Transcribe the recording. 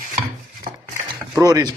Прорізь.